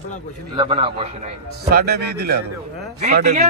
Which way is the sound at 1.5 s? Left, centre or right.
Right.